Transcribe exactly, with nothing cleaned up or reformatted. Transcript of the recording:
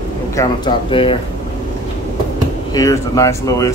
Little countertop there. Here's the nice little